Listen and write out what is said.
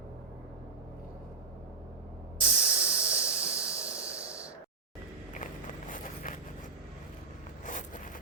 (no speech)